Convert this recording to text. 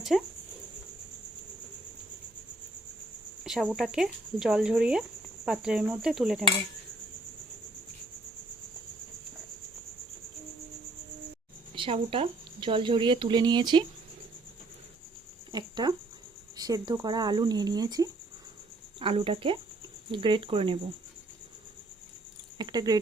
সাবুটাকে জল ঝরিয়ে পাত্রের মধ্যে তুলে নেব। সাবুটা জল ঝরিয়ে তুলে নিয়েছি। একটা সেদ্ধ করা আলু নিয়ে নিয়েছি। আলুটাকে গ্রেট করে নেব। একটা গ্রেট।